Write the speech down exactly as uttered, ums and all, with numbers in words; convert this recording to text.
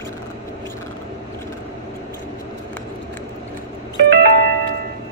(no speech)